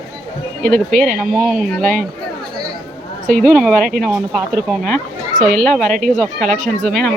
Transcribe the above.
இதுக்கு பேர் என்னமோ இல்லை. ஸோ இதுவும் நம்ம வெரைட்டி நம்ம ஒன்று பார்த்துருக்கோங்க. ஸோ எல்லா வெரைட்டிஸ் ஆஃப் கலெக்ஷன்ஸுமே நம்ம.